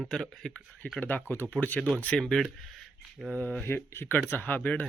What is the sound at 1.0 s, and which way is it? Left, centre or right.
Speech, left.